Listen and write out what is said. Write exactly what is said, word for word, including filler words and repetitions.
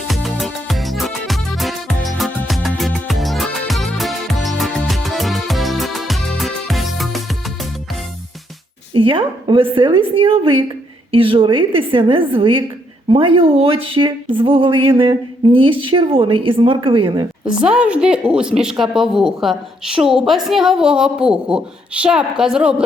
Я веселий сніговик і журитися не звик. Маю очі з вуглини, ніс червоний із морквини. Завжди усмішка по вуха, шуба снігового пуху, шапка зроблена.